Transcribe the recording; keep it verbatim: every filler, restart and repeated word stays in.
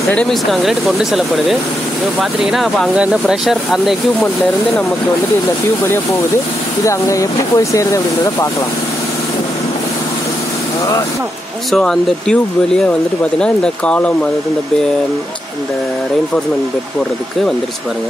Readymix concrete கொண்டு செல்லப்படுது. இப்போ பார்த்துட்டிங்கன்னா அப்போ அங்கே இருந்த ப்ரெஷர் அந்த எக்யூப்மெண்ட்லேருந்து நமக்கு வந்துட்டு இந்த டியூப் வழியாக போகுது. இது அங்கே எப்படி போய் சேருது அப்படின்றத பார்க்கலாம். ஸோ அந்த டியூப் வெளியே வந்துட்டு பார்த்தீங்கன்னா இந்த காலம், அதாவது இந்த பே இந்த ரெயின்ஃபோர்ஸ்மெண்ட் பெட் போடுறதுக்கு வந்துருச்சு பாருங்கள்.